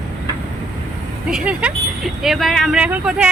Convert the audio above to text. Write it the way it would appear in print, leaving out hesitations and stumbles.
এবার আমরা এখন কোথায়?